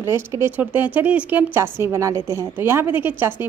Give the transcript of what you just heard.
Rest के लिए छोड़ते हैं। चलिए इसकी हम चाशनी बना लेते हैं। तो यहाँ पे देखिए चाशनी।